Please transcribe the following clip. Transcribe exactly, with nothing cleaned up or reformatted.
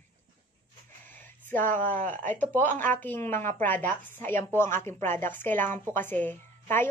So, uh, ito po ang aking mga products. Ayan po ang aking products. Kailangan po kasi tayo